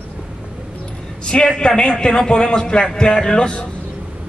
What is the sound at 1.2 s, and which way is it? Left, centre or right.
A man's voice, left.